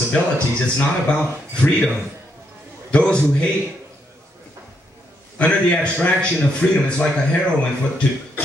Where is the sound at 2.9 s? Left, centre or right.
Centre.